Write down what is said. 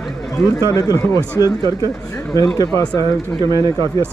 दूर था, लेकिन वो चेंज करके मैं इनके पास आया हूँ, क्योंकि मैंने काफ़ी।